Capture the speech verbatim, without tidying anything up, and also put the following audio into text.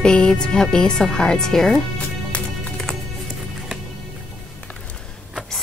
Spades, we have Ace of Hearts here.